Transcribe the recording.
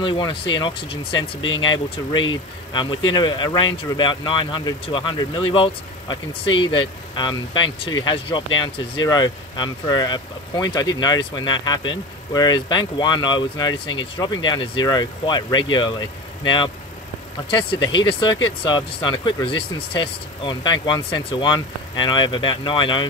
Want to see an oxygen sensor being able to read within a range of about 900 to 100 millivolts. I can see that bank 2 has dropped down to 0 for a point. I did notice when that happened, whereas bank 1 I was noticing it's dropping down to 0 quite regularly. Now, I've tested the heater circuit, so I've just done a quick resistance test on bank 1 sensor 1, and I have about 9 ohms.